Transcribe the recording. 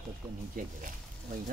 तो उसके नीचे गिरा। वही।